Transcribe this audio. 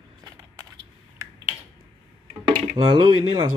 Lalu ini langsung.